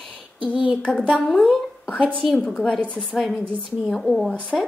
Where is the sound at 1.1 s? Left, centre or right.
Centre.